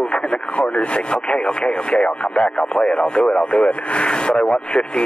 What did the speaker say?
In the corner saying, okay, okay, okay, I'll come back, I'll play it, I'll do it, I'll do it. But I want 50